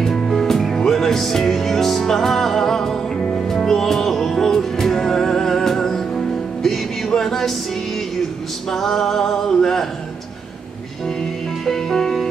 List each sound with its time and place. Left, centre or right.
0.3 s music: centre
3.2 s music: left
3.4 s music: centre
8.6 s a sound: centre
11.6 s music: centre